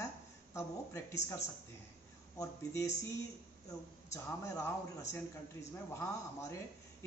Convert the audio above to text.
तब वो प्रैक्टिस कर सकते हैं। और विदेशी जहाँ मैं रहा हूँ रशियन कंट्रीज़ में, वहाँ हमारे।